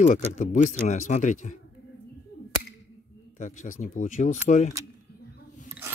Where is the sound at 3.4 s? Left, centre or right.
Left.